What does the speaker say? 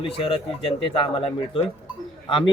शहरातील जनतेचा आम्हाला मिळतोय. आम्ही.